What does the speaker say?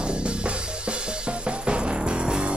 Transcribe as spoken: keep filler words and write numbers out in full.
(no speech)